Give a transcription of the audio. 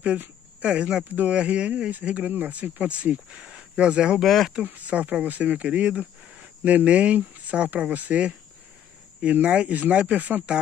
Sniper do RN, é isso, Rio Grande do Norte, 5.5. José Roberto, salve pra você, meu querido. Neném, salve pra você. E Sniper Fantasma.